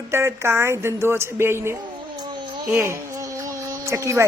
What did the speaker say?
અત્યારે કાંઈ ધંધો છે બેયને? હે ચકીબાઈ.